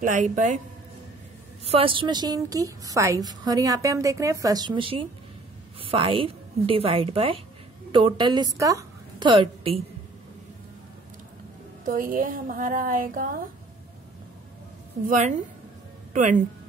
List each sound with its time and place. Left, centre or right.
0.0 s a woman's voice: right
1.7 s a woman's voice: right
11.8 s a woman's voice: right
15.0 s a woman's voice: right